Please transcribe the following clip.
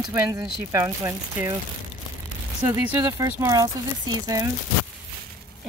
Twins, and she found twins too. So these are the first morels of the season.